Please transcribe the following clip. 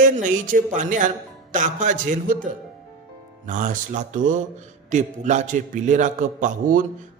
नईचे पाण्यात ताफा झेन होतं. ना असला तो ते पुलाचे पिलेराक पाहून.